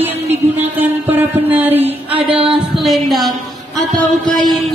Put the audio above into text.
Yang digunakan para penari adalah selendang atau kain.